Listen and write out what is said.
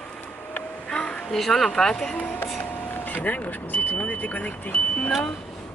Les gens n'ont pas internet. C'est dingue, moi je pensais que tout le monde était connecté. Non.